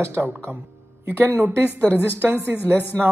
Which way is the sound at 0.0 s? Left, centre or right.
Right.